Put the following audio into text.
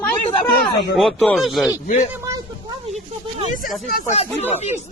Маєте право. Отож, блядь. Ви не маєте права їх забирати. Місяць назад чоловік.